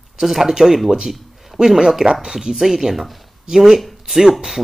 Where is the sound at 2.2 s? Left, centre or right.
Right.